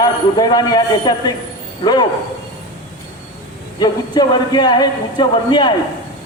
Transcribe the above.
दुर्दैवाने या देशातले लोक जे उच्च वर्गीय आहेत, उच्च वर्णीय आहेत.